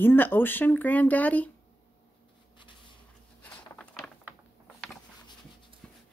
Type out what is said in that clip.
The ocean, Granddaddy?